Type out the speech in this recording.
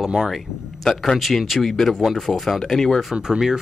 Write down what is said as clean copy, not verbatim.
Calamari. That crunchy and chewy bit of wonderful found anywhere from premier